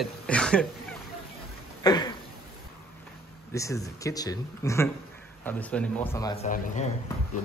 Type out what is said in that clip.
This is the kitchen. I'll be spending most of my time in here.